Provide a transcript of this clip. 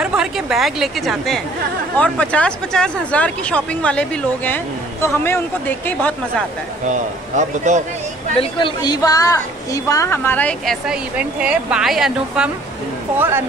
भर के बैग लेके जाते हैं और 50-50 हजार की शॉपिंग वाले भी लोग हैं, तो हमें उनको देख के ही बहुत मजा आता है। हाँ, आप बताओ। बिल्कुल, ईवा हमारा एक ऐसा इवेंट है bye Anupam for.